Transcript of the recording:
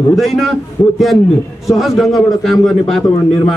हुँदैन। त्यहाँ सहज ढङ्गबाट काम गर्ने वातावरण निर्माण।